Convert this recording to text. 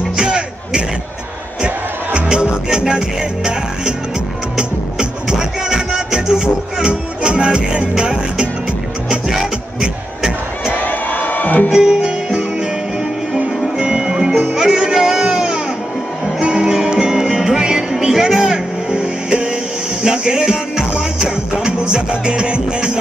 Genda, genda, okwagalana tetufuuka lubuto nagenda. Brian B. Nakeera nawaca nkambuza kagere ngenda.